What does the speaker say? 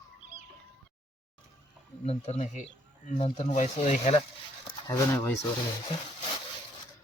नंतर नाही, हे नंतर व्हॉइस ह्याला, ह्याचा नाही व्हॉइस ओव्हर घ्यायचा.